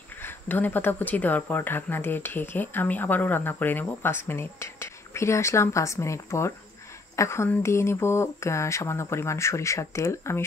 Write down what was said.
ধনেপাতা কুচি দেওয়ার পর ঢাকনা দিয়ে ঢেকে আমি আবারও রান্না করে নেব 5 মিনিট। ফিরে আসলাম 5 মিনিট পর। এখন দিয়ে নিব সামান্য পরিমাণ সরিষার তেল। আমি